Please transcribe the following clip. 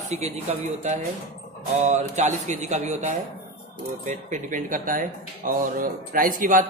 80 kg का भी होता है और 40 kg का भी होता है, वो वेट पे डिपेंड करता है। और प्राइस की बात।